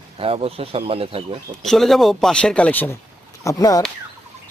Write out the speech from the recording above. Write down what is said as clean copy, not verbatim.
হ্যাঁ, অবশ্যই সম্মানে থাকবে। চলে যাব পাশের কালেকশনে। আপনার।